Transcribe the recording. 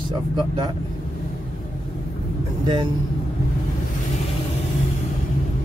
I've got that, and then.